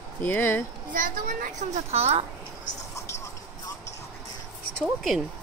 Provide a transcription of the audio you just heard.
Yeah. Is that the one that comes apart? He's talking.